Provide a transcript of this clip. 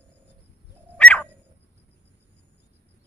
(no speech)